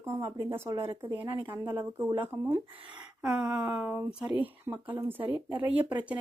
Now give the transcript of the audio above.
அப்படின்னு தான் சொல்ல இருக்குது. ஏன்னா இன்றைக்கி அந்த அளவுக்கு உலகமும் சரி மக்களும் சரி நிறைய பிரச்சனை.